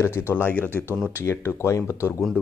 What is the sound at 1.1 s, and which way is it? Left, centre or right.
Speech, left.